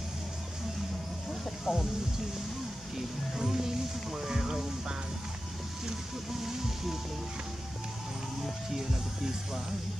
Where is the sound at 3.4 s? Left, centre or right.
Centre.